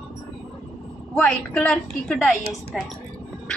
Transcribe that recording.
White colour की कढ़ाई है इस पे।